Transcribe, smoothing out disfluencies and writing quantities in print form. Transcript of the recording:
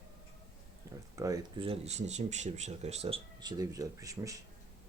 Evet, gayet güzel için için pişirmiş arkadaşlar. İçi de güzel pişmiş.